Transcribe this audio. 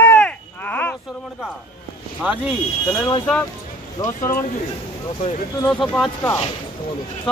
900 रुपये का। हाँ जी चले भाई साहब, 900 रुपये की, 905 का।